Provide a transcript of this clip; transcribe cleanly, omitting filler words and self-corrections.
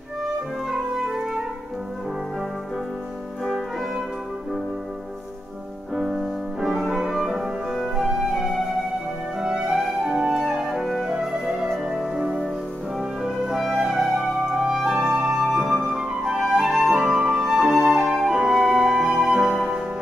(no speech)